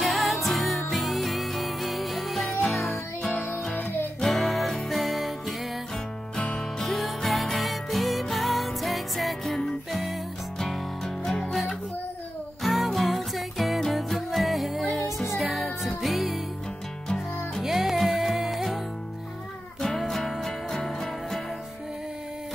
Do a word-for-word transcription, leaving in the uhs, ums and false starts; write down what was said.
Got to be worth it, yeah. Too many people take second best. Well, I won't take anything less. It's got to be, yeah, perfect.